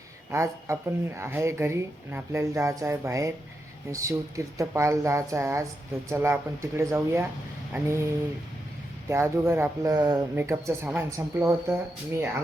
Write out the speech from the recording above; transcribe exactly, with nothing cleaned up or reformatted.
आज आपण आहे घरी आणि आपल्याला जायचं आहे बाहेर, शिवतीर्थ पाहायला जायचं आहे आज. तर चला, आपण तिकडे जाऊया. आणि त्या अगोदर आपलं मेकअपचं सामान संपलं होतं. मी.